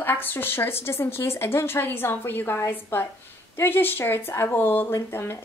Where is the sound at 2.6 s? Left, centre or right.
Left.